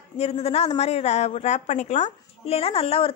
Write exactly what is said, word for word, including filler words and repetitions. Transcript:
இருந்ததுன்னா அந்த மாதிரி ரேப் பண்ணிக்கலாம். இல்லைன்னா நல்லா ஒரு